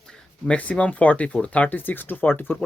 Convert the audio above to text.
Maximum 44, 36 to 44।